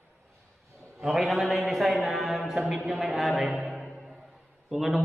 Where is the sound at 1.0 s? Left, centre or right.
Centre.